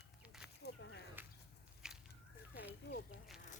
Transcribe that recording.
โทรไปหา ใส่โทรไปหา